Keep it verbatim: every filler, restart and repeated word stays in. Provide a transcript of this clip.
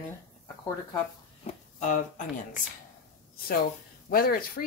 A quarter cup of onions. So whether it's free